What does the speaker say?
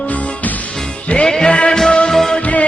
সে কেন বোঝে?